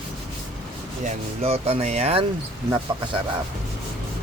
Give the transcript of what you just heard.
Yan, lota na yan. Napakasarap.